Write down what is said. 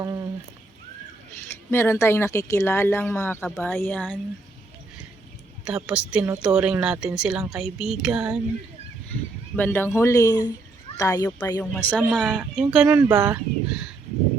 Meron tayong nakikilalang mga kabayan. Tapos tinuturing natin silang kaibigan. Bandang huli, tayo pa yung masama. Yung ganun ba?